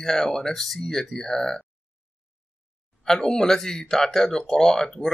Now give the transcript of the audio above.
ونفسيتها. الأم التي تعتاد قراءة.